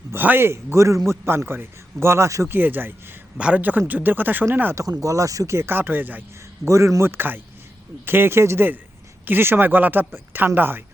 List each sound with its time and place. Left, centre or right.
0.2 s speech: right
1.2 s speech: right
2.5 s speech: right
3.3 s speech: right
4.7 s speech: right
5.5 s speech: right
6.7 s a man's voice: right
7.0 s speech: right